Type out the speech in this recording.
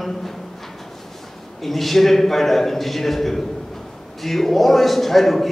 Initiated by the indigenous people. They always try to give.